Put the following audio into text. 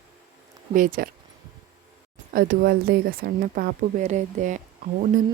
ಬೇಜಾರು. ಅದು ಅಲ್ಲದೆ ಈಗ ಸಣ್ಣ ಪಾಪು ಬೇರೆ ಇದೆ, ಅವನನ್ನು.